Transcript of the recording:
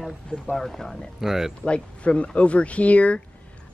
Have the bark on it. Right. Like from over here.